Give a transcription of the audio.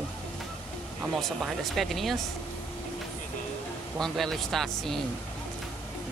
A nossa Barra das Pedrinhas, quando ela está assim,